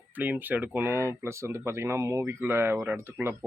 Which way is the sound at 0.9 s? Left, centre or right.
Right.